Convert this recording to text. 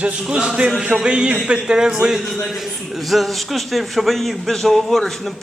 В зв'язку з тим, що ви їх підтримуєте, в зв'язку з тим, що ви їх безоговорочно.